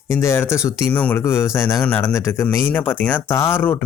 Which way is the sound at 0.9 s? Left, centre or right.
Centre.